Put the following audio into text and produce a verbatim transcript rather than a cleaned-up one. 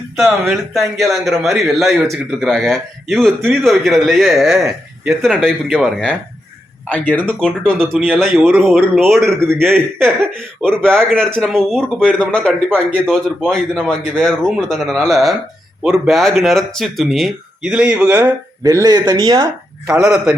தான் வெளுத்தாங்கலாங்கிற மாதிரி வெள்ளாய் வச்சுக்கிட்டு இருக்கிறாங்க. இவங்க துணி துவைக்கிறதுலயே எத்தனை டைப் இங்கே பாருங்க. அங்க இருந்து கொண்டுட்டு வந்த துணியெல்லாம் ஒரு ஒரு லோடு இருக்குதுங்க. ஒரு பேக் நிறச்சி நம்ம ஊருக்கு போயிருந்தோம்னா கண்டிப்பா அங்கேயே துவைச்சிருப்போம். இது நம்ம அங்கே வேற ரூம்ல தங்கினனால ஒரு பேக் நிறச்சி துணி. இதுலயும் இவங்க வெள்ளைய தனியா, கலரை தனியா.